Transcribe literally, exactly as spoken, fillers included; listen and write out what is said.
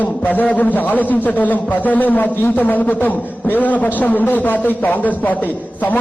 ప్రజల గురించి ఆలోచించేటోళ్ళం, ప్రజలే మా జీవితం అనుకుంటాం. పేదల పక్షం ఉండే పార్టీ కాంగ్రెస్ పార్టీ. సమా.